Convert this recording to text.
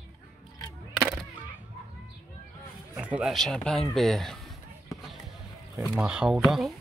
I've got that champagne beer in my holder.